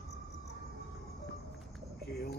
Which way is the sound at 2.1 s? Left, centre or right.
Left.